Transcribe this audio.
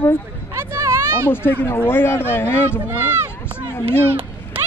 Almost taking it right out of the hands of Landis for CMU.